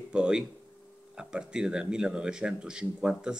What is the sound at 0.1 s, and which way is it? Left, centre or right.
A man's voice, centre.